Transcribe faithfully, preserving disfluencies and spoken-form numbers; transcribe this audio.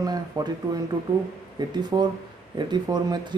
है, forty two into two eighty four, eighty four में three.